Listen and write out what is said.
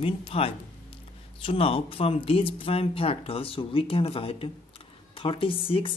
Mean 5. So now from these prime factors we can write 36.